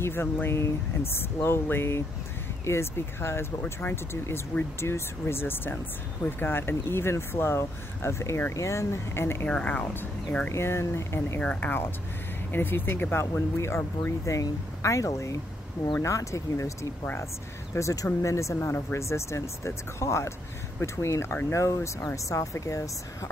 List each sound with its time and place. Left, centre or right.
0.0 s speech: left
9.5 s speech: left
10.5 s speech: left
11.4 s speech: left
12.5 s speech: left
14.2 s speech: left
18.6 s speech: left
18.9 s speech: left